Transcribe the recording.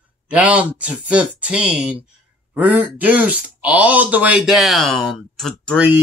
down to 15, reduced all the way down to 3